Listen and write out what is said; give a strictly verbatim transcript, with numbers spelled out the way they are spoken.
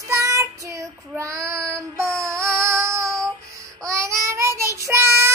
Start to crumble whenever they try.